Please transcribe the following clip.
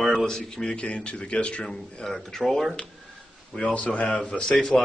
Wirelessly communicating to the guest room controller. We also have a SafeLock